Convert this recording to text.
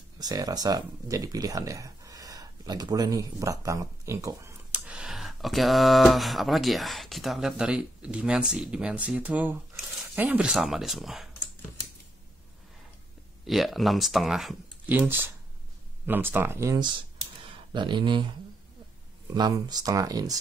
Saya rasa jadi pilihan ya. Lagi pula ini berat banget Ingco. Oke, apalagi ya? Kita lihat dari dimensi. Dimensi itu kayaknya hampir sama deh semua. Ya, 6,5 inch, 6,5 inch, dan ini 6,5 inch.